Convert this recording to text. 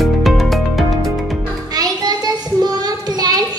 I got a small plant.